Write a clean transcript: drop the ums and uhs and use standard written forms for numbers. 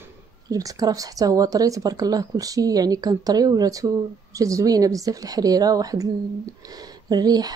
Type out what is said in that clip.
جبت الكرافس حتى هو طري تبارك الله، كلشي يعني كان طري وجات زوينة بزاف الحريره، واحد الريحة.